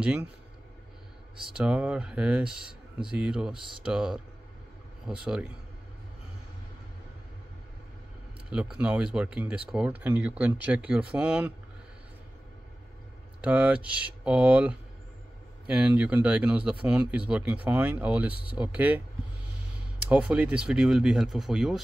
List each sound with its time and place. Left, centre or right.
0.0 s speech: centre
1.5 s speech: centre
8.5 s speech: centre
13.4 s speech: centre
20.1 s speech: centre